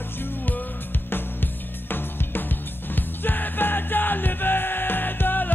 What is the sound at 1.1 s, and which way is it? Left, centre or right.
Music, left.